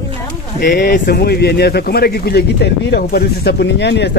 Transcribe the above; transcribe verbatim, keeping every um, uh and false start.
Eso, muy bien. Ya está. Como era que Cuyaquita Elvira, parece sapuniñani, hasta.